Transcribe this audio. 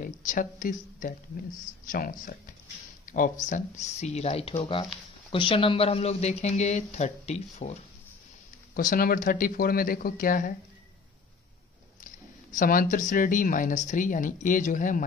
36, that means 64। Option C right होगा। Question number हम लोग देखेंगे 34। क्वेश्चन नंबर 34 में देखो क्या है, समांतर श्रेणी -3 यानी ए जो है।